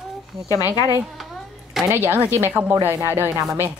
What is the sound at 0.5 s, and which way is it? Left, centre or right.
Speech, right.